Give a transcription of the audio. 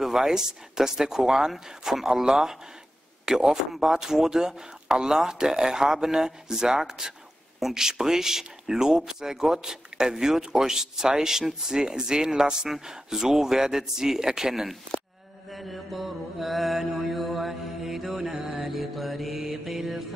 Beweis, dass der Koran von Allah geoffenbart wurde. Allah der Erhabene sagt: Und sprich, Lob sei Gott, er wird euch Zeichen sehen lassen, so werdet sie erkennen. هذا القرآن يوحدنا لطريق.